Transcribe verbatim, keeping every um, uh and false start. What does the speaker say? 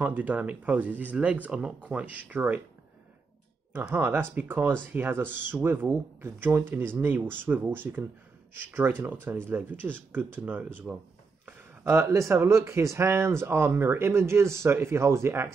Can't do dynamic poses. His legs are not quite straight. Aha, that's because he has a swivel. The joint in his knee will swivel, so you can straighten or turn his legs, which is good to know as well. Uh, let's have a look. His hands are mirror images, so if he holds the axe